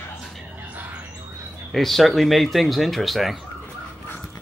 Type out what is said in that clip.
They certainly made things interesting.